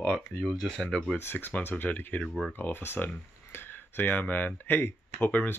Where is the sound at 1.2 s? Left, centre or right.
Left.